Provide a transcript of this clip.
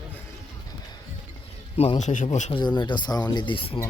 মানুষ এসে বসার জন্য এটা ছাউনি দিচ্ছে।